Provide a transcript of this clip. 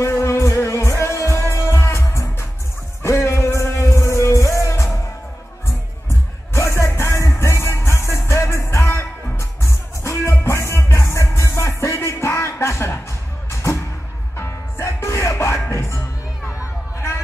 Cause the time is singing from the seven star. Pull up on your back and never see the car. That's it. Say be a badness.